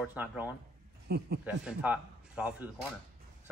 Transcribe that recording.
It's not growing. That's been taught all through the corner.